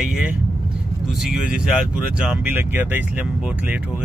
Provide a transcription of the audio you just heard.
ये तो उसी की वजह से आज पूरा जाम भी लग गया था, इसलिए हम बहुत लेट हो गए।